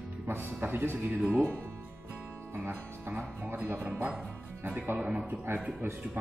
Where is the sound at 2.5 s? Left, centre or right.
Right.